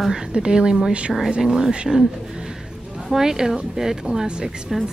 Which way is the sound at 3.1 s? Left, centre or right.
Centre.